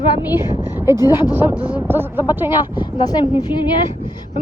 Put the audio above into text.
Wami. Do zobaczenia w następnym filmie.